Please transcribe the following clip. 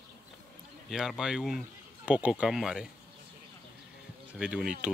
Iarba e un poco cam mare. Se vede unii.